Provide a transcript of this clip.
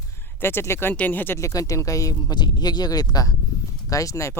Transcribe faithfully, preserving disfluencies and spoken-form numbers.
त्याच्यातले content, ह्याच्यातले content काही म्हणजे वेगवेगळे आहेत का? काहीच नाही.